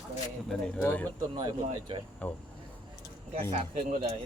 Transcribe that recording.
นั่นนี่ โอ้มันต้นน้อยพุ่นไอ้จ่อย ครับผม ก็ขาดเครื่องก็ได้